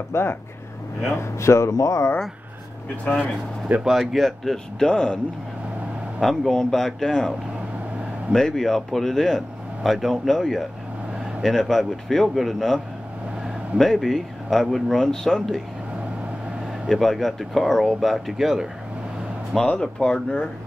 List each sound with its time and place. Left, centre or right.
0.1 s speech: left
3.8 s speech: centre
6.2 s speech: centre
16.9 s speech: centre
19.6 s speech: centre